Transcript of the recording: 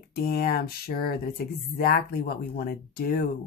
Damn sure that it's exactly what we want to do.